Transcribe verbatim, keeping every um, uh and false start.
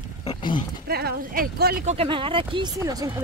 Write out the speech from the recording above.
Pero el cólico que me agarra aquí sí lo siento.